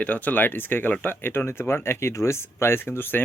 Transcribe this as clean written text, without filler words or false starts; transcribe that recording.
এটা হচ্ছে light sky কালারটা, এটাও নিতে পারেন, একই ড্রেস, প্রাইস কিন্তু সেম।